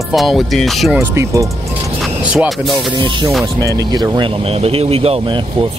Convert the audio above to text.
Phone with the insurance people, swapping over the insurance, man, to get a rental, man. But here we go, man, for a